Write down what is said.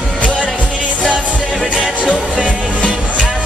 But I can't stop staring at your face.